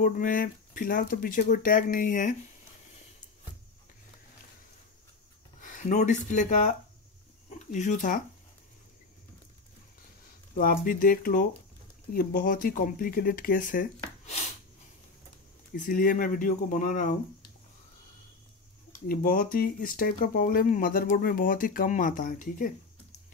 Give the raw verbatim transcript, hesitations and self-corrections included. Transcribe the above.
Board में फिलहाल तो पीछे कोई टैग नहीं है, नो डिस्प्ले का इशू था। तो आप भी देख लो, ये बहुत ही कॉम्प्लिकेटेड केस है, इसीलिए मैं वीडियो को बना रहा हूँ। ये बहुत ही इस टाइप का प्रॉब्लम मदरबोर्ड में बहुत ही कम आता है, ठीक है।